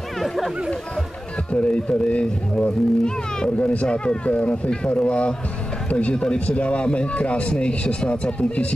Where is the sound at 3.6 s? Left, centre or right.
Left.